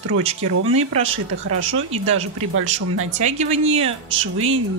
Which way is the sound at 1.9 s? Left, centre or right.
Centre.